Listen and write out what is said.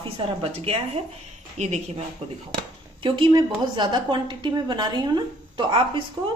काफी सारा बच गया है। ये देखिए मैं आपको दिखाऊं, क्योंकि मैं बहुत ज्यादा क्वांटिटी में बना रही हूँ ना, तो आप इसको